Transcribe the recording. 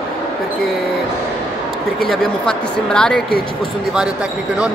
Perché li abbiamo fatti sembrare che ci fosse un divario tecnico enorme.